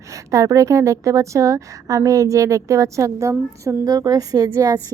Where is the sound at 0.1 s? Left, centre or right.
Right.